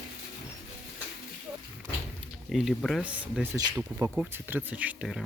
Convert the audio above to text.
І Лібрес 10 штук в упаковці 34.